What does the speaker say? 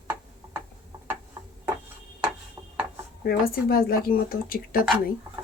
व्यवस्थित भाजला की मग तो चिकटत नाही.